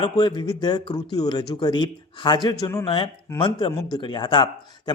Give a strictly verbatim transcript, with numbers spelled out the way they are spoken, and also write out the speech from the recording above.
બાળકોએ વિવિધ કૃતિઓ રજૂ કરી હાજરજનોને મંત્રમુગ્ધ કર્યા હતા.